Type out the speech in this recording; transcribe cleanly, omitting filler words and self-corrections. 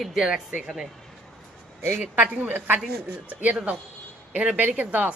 দিয়ে রাখছে এখানে। এই কাটিং কাটিং ইয়েটা দাও, এখানে ব্যারিকেড দেওয়া।